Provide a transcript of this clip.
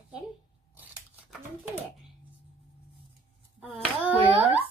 And there. Squares.